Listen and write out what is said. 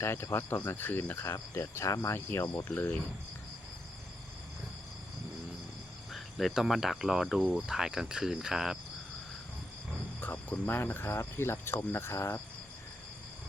ได้เฉพาะตอนกลางคืนนะครับ เดี๋ยวเช้ามาเหี่ยวหมดเลย เลยต้องมาดักรอดูถ่ายกลางคืนครับ ขอบคุณมากนะครับที่รับชมนะครับ